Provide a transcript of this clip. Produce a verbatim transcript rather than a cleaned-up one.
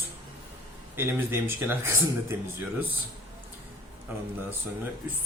Elimiz değmişken arkasını da temizliyoruz. Ondan sonra üst.